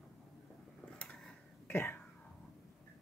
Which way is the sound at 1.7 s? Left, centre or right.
Left.